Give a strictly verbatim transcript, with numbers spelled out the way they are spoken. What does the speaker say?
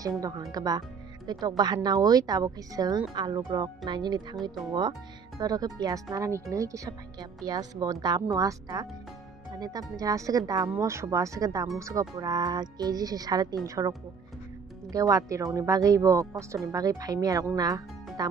Tongkha hingke ba tei tok bahan nawui tabuk khe chwng aluk rok nainani thangui tongo. Oro khe piyaj nanani hinui kisa phaika, piyaj bo dam no asta mane tamoni aswk dam moso bo aswk dam ungsuka pura K G se sare tinso rok. Hingke watui rok ni bagui bo kosto ni bagui paimaya rok ungna dam.